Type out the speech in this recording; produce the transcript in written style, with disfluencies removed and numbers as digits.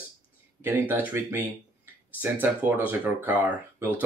Get in touch with me, send some photos of your car. We'll talk.